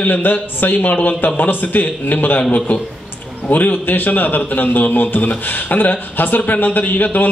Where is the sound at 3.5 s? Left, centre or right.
Left.